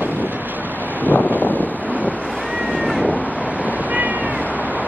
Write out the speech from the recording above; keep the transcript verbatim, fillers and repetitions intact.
(no speech)